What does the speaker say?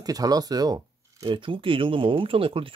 이렇게 잘 나왔어요. 예, 중국계 이 정도면 엄청나게 퀄리티.